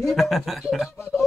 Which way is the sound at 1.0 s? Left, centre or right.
Left.